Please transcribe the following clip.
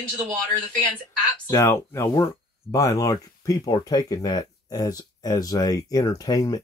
Into the water. The fans absolutely. Now we're, by and large, people are taking that as a entertainment.